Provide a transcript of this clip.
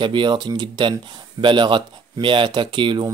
كبيرة جدا بلغت 100 كيلو.